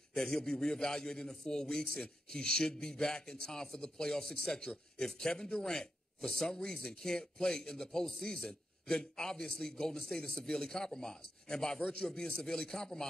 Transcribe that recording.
That he'll be reevaluated in 4 weeks and he should be back in time for the playoffs, etc. If Kevin Durant, for some reason, can't play in the postseason, then obviously Golden State is severely compromised. And by virtue of being severely compromised,